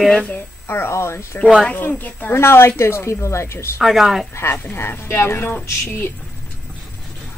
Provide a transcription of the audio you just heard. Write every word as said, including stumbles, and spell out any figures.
Make it. Are all in What? I can get the. We're not like those people that just I got it. Half and half. Yeah, we don't cheat.